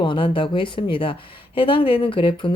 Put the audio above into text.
원한다고 했습니다. 해당되는 그래프는